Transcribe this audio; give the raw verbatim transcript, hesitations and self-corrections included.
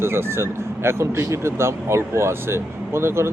চাচ্ছেন, এখন টিকিটের দাম অল্প আছে মনে করেন।